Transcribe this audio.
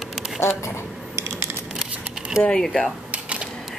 Okay. There you go.